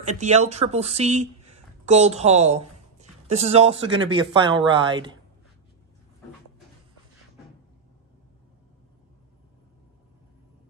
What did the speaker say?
At the LCCC Gold Hall. This is also going to be a final ride.